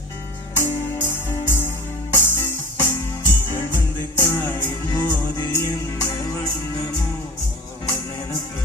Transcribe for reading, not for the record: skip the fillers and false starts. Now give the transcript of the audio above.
வந்து காயும் போது என்ன வண்ணமோ நினப்பு.